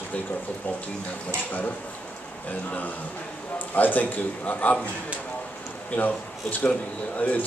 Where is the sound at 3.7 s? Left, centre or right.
Left.